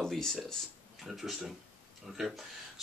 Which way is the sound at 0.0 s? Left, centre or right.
Centre.